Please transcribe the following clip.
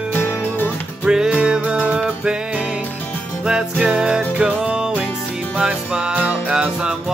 Riverbank, let's get going. See my smile as I'm